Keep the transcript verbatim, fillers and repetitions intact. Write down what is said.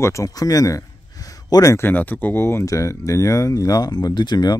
좀 크면은 올해는 그냥 놔둘 거고, 이제 내년이나 뭐 늦으면.